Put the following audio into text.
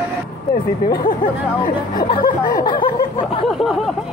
City.